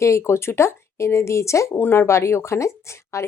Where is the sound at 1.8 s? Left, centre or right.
Left.